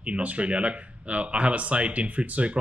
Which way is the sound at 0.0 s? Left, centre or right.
Right.